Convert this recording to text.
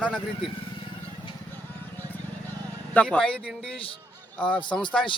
नगरीतील ही दाखवा. पायी दिंडी संस्थान.